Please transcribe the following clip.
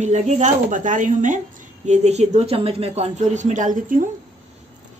लगेगा वो बता रही हूँ मैं। ये देखिए 2 चम्मच मैं कॉर्नफ्लोर इसमें डाल देती हूँ।